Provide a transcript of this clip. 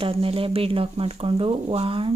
ಆದಮೇಲೆ bead lock ಮಾಡಿಕೊಂಡು 1.